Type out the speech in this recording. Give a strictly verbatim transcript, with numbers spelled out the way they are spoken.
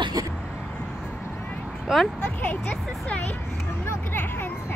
Go on. Okay, just to say, I'm not good at handstands.